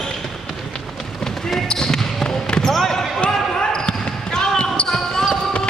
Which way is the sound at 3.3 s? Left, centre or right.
Centre.